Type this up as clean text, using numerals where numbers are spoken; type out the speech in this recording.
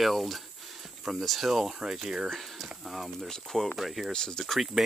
From this hill right here, there's a quote right here. It says, "The creek